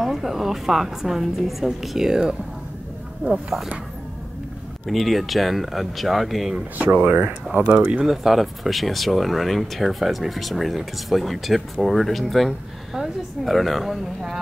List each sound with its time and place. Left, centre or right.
0.0 s a woman's voice: centre
4.8 s speech: centre
7.0 s speech: right
7.5 s speech: right
8.0 s speech: centre